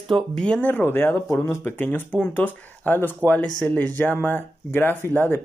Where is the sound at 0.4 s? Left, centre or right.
Centre.